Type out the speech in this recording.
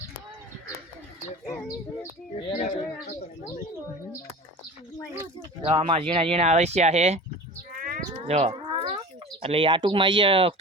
જો આમાં ઝીણા ઝીણા અળસિયા છે જો, એટલે આ ટૂંકમાં.